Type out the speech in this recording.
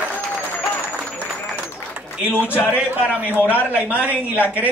Y lucharé para mejorar la imagen y la credibilidad.